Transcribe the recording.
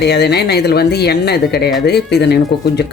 கிடையாது. ஏன்னா இதில் வந்து எண்ணெய் இது கிடையாது. இப்போ இதை எனக்கு கொஞ்சம்.